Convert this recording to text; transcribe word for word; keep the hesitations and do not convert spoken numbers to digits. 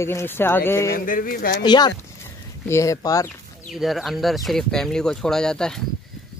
लेकिन इससे आगे अंदर भी फैमिली यार ये है पार्क, इधर अंदर सिर्फ फैमिली को छोड़ा जाता है।